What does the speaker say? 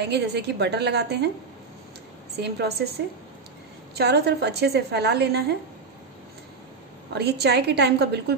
जैसे कि बटर लगाते हैं, सेम प्रोसेस से चारों तरफ अच्छे से फैला लेना है। और ये चाय के टाइम का बिल्कुल।